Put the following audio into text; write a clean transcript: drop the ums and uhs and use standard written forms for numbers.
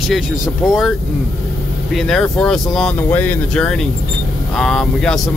Appreciate your support and being there for us along the way in the journey. We got some